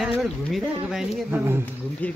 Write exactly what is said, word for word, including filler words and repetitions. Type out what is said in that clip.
घुमिरहेको बानी के घुमफिर।